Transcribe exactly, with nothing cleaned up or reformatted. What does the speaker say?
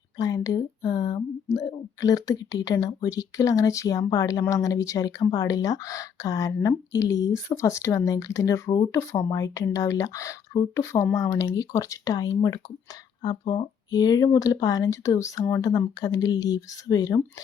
Plant കിളിർത്ത് കിട്ടിയിട്ടുണ്ട്. ഒരിക്കലും അങ്ങനെ ചെയ്യാൻ പാടില്ല, നമ്മളങ്ങനെ വിചാരിക്കാൻ പാടില്ല. കാരണം ഈ ലീവ്സ് ഫസ്റ്റ് വന്നെങ്കിൽ ഇതിന്റെ റൂട്ട് ഫോം ആയിട്ടുണ്ടാവില്ല. റൂട്ട് ഫോം ആവണമെങ്കിൽ കുറച്ച് ടൈം എടുക്കും. അപ്പോൾ ഏഴ് മുതൽ പതിനഞ്ച് ദിവസം കൊണ്ട് നമുക്കതിന്റെ ലീവ്സ് വരും.